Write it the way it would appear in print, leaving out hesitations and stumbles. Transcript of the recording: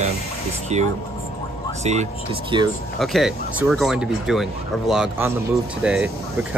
He's cute. See, he's cute. Okay, so we're going to be doing our vlog on the move today because